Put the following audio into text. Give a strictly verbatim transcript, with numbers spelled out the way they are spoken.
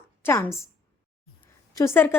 Chance. చూసారు.